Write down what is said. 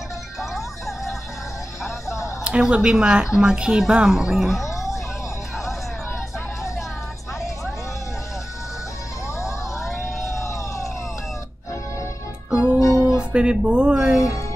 And it would be my Kibum over here. Ooh, baby boy.